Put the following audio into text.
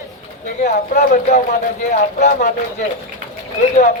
કે આપણા બચાવ માટે છે, આપણા માટે છે. એ જો.